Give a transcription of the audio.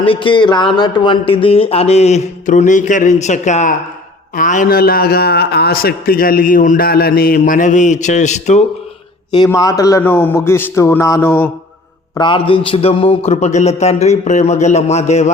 పనికి రానటువంటిది అని తృణీకరించక ఆయనలాగా ఆసక్తి కలిగి ఉండాలని మనవి చేస్తూ ఈ మాటలను ముగిస్తూ ఉన్నాను. ప్రార్థించుదము. కృపగల తండ్రి, ప్రేమగల మా దేవ.